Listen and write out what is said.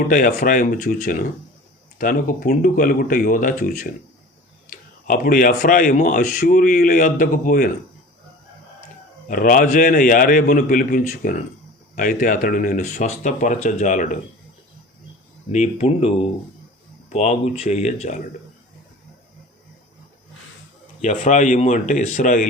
ఎఫ్రాయిము చూచెను, తనకు పుండు కలుగుట యూదా చూచెను. అప్పుడు ఎఫ్రాయిము అష్షూరీయుల యొద్దకు పోయెను, రాజైన యారేబును పిలిపించుకొనెను. అయితే అతడు నేను స్వస్థపరచజాలడు, నీ పుండు బాగు చేయజాలడు. ఎఫ్రాయిము అంటే ఇశ్రాయేలు.